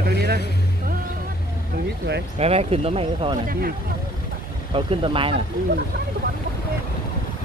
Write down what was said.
ตรงนี้นะ ตรงนี้สวย ไม่ขึ้นต้นไม้ก็เขาน่ะ เขาขึ้นต้นไม้น่ะ